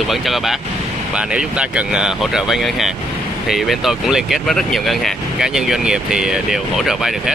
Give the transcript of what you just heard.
Tư vấn cho các bác. Và nếu chúng ta cần hỗ trợ vay ngân hàng thì bên tôi cũng liên kết với rất nhiều ngân hàng, cá nhân doanh nghiệp thì đều hỗ trợ vay được hết.